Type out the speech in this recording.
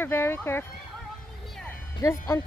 Very careful. Just on.